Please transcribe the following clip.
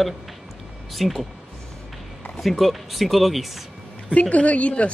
Cinco. Cinco doggies. Cinco doguitos.